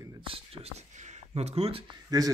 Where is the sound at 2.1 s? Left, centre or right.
Right.